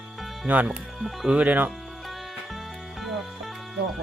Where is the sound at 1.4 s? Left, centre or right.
Right.